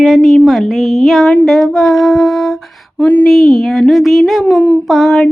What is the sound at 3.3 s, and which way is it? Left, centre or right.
Speech, centre.